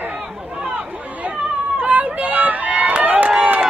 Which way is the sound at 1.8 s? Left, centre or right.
Right.